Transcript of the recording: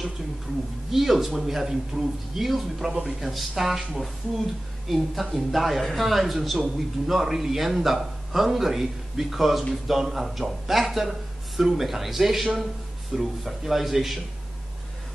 To improve yields. When we have improved yields, we probably can stash more food in dire times, and so we do not really end up hungry because we've done our job better through mechanization, through fertilization.